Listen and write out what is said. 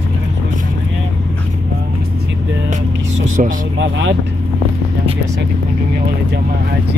Sekarang suasananya Masjid Kisos Al-Balad yang biasa dikunjungi oleh jamaah haji.